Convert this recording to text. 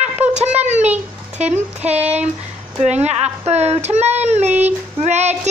Apple to mummy, Tim Tim. Bring an apple to mummy. Ready.